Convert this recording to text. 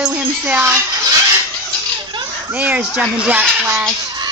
Himself. There's Jumpin' Jack Flash.